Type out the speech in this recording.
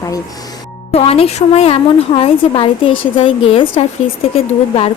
পারি। তো অনেক সময় এমন হয় যে বাড়িতে এসে যায় গেস্ট আর ফ্রিজ থেকে দুধ বার